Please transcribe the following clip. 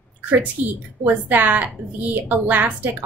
Critique was that the elastic